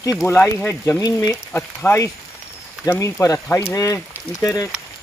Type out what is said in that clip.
इसकी गोलाई है जमीन में 28, जमीन पर 28 है मीटर है।